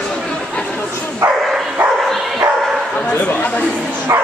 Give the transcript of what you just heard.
Selber.